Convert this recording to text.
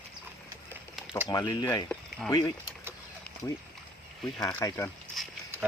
ตกมาเรื่อยๆอุ้ยอุ้ยอุ้ยอุ้ยหาใครก่อน